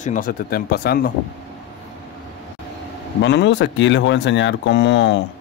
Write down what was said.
Y no se te estén pasando. Bueno amigos, aquí les voy a enseñar cómo